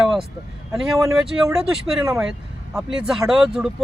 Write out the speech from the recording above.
असतं आणि ह्या वनव्याचे एवढे दुष्परिणाम आहेत, आपली झाडं झुडपं.